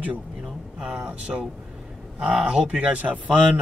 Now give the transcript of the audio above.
You know, so I hope you guys have fun.